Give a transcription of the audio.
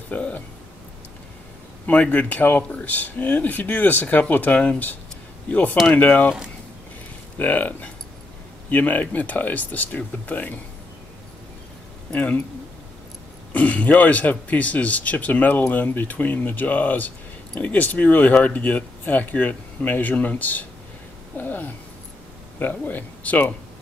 My good calipers. And if you do this a couple of times, you'll find out that you magnetize the stupid thing. And you always have pieces, chips of metal in between the jaws, and it gets to be really hard to get accurate measurements that way. So.